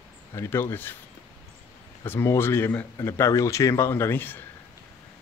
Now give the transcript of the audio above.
And he built it as a mausoleum and a burial chamber underneath.